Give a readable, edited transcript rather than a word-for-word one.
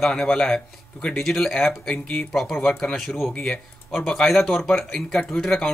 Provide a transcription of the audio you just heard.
आने वाला है, क्योंकि डिजिटल ऐप इनकी प्रॉपर वर्क करना शुरू हो गई है और बाकायदा तौर पर इनका ट्विटर अकाउंट।